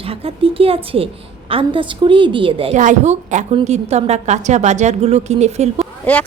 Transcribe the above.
ঢাকার দিকে আছে, আন্দাজ করেই দিয়ে দেয়। যাই হোক, এখন কিন্তু আমরা কাঁচা বাজারগুলো কিনে ফেলবো।